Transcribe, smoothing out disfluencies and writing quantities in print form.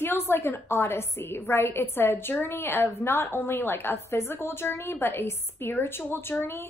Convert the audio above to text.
Feels like an odyssey, right? It's a journey of not only like a physical journey, but a spiritual journey.